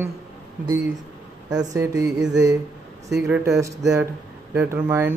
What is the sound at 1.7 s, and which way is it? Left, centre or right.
Speech, centre.